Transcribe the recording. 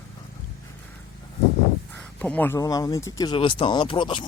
Може, вона не тільки вже виставлена на продаж.